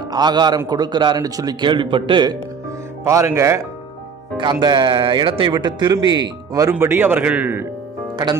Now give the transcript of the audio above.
ஆகாரம் கொடுக்கிறார் என்று சொல்லி கேள்விப்பட்டு பாருங்க, அந்த இடத்தை விட்டு திரும்பி வரும்படி அவர்கள் கடந்து.